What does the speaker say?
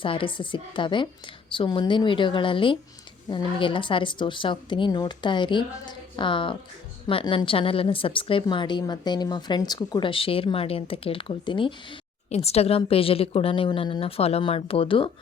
ಸ್ಯಾರೀಸ್ ಸಿಗ್ತವೆ. ಸೊ ಮುಂದಿನ ವೀಡಿಯೋಗಳಲ್ಲಿ ನಾನು ನಿಮಗೆಲ್ಲ ಸ್ಯಾರೀಸ್ ತೋರಿಸ್ತಾ ಹೋಗ್ತೀನಿ, ನೋಡ್ತಾ ಇರಿ. ನನ್ನ ಚಾನಲನ್ನು ಸಬ್ಸ್ಕ್ರೈಬ್ ಮಾಡಿ ಮತ್ತು ನಿಮ್ಮ ಫ್ರೆಂಡ್ಸ್ಗೂ ಕೂಡ ಶೇರ್ ಮಾಡಿ ಅಂತ ಕೇಳ್ಕೊಳ್ತೀನಿ. ಇನ್ಸ್ಟಾಗ್ರಾಮ್ ಪೇಜಲ್ಲಿ ಕೂಡ ನೀವು ನನ್ನನ್ನು ಫಾಲೋ ಮಾಡ್ಬೋದು.